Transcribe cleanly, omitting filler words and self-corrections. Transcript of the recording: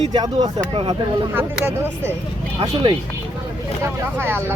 কি জাদু আছে আপনার হাতে বলেন তো? হাতে জাদু আছে। আসলেই। এটা মনে হয় আল্লাহ।